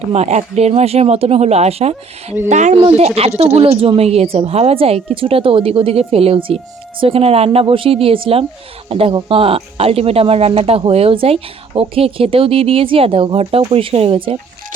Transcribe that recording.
1-1.5 মাসের মতন হলো আসা, তার মধ্যে এতগুলো জমে গিয়েছে, ভাবা যায়? কিছুটা তো ওদিক ওদিকে ফেলেওছি। সো এখানে রান্না বসিয়ে দিয়েছিলাম। আর দেখো আলটিমেট আমার রান্নাটা হয়েও যায়, ওকে খেতেও দিয়ে দিয়েছি। আর দেখো ঘরটাও পরিষ্কার হয়ে গেছে।